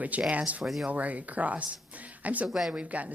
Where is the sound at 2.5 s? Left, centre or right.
Centre.